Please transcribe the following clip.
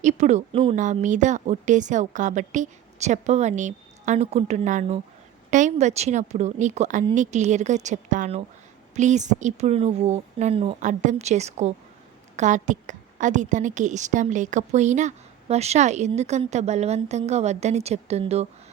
ఇప్పుడు నువ్వు నా మీద ఒట్టేశావు కాబట్టి చెప్పవని అనుకుంటున్నాను. టైం వచ్చినప్పుడు నీకు అన్నీ క్లియర్గా చెప్తాను. ప్లీజ్ ఇప్పుడు నువ్వు నన్ను అర్థం చేసుకో కార్తిక్. అది తనకి ఇష్టం లేకపోయినా వర్ష ఎందుకంత బలవంతంగా వద్దని చెప్తుందో.